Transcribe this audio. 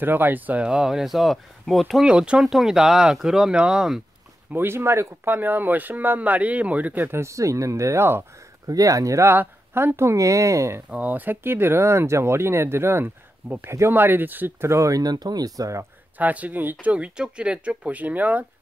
들어가 있어요. 그래서 뭐 통이 5,000통이다 그러면 뭐 20마리 곱하면 뭐 10만 마리 뭐 이렇게 될 수 있는데요. 그게 아니라 한 통에 새끼들은 이제 어린애들은 뭐 100여 마리씩 들어있는 통이 있어요. 자, 지금 이쪽 위쪽 줄에 쭉 보시면